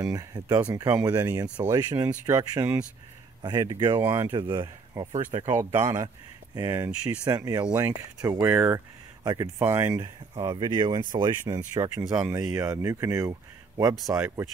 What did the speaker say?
And it doesn't come with any installation instructions. I had to go on to the, well, first I called Donna and she sent me a link to where I could find video installation instructions on the NuCanoe website, which